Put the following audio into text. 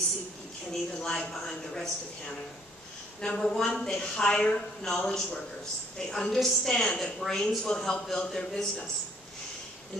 Can even lag behind the rest of Canada. Number one, they hire knowledge workers. They understand that brains will help build their business. In